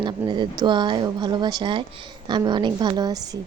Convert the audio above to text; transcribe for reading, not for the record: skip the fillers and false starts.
আপনাদের দোয়ায় ও ভালোবাসায় আমি অনেক ভালো আছি।